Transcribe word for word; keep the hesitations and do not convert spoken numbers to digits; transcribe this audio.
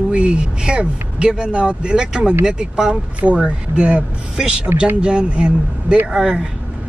We have given out the electromagnetic pump for the fish of Janjan, and they are